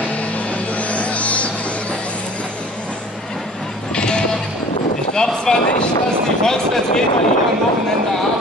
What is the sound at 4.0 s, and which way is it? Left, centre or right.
Music, left.